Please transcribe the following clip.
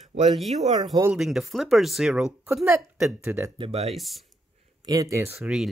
While you are holding the Flipper Zero connected to that device, it is really